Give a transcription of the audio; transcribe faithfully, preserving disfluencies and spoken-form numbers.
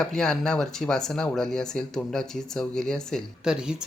आपली अन्नावरची वासना उडाली असेल, तोंडाची चव गेली असेल तर हीच.